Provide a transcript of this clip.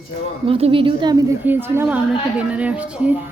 গত ভিডিওতে আমি দেখিয়েছিলাম আমরা একটা ব্যানারে আসছি।